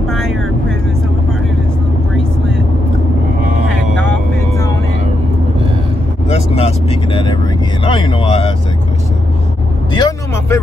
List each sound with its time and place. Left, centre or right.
0.1 s vehicle: centre
6.5 s vehicle: centre
9.9 s vehicle: centre